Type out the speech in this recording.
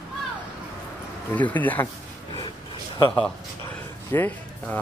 Baju panjang. Okey.